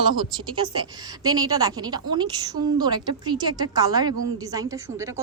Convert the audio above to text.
হচ্ছে, ঠিক আছে? দেন এটা দেখেন, এটা অনেক সুন্দর একটা প্রিটি একটা কালার এবং ডিজাইনটা সুন্দর। এটা।